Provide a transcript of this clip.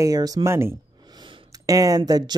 Money. And the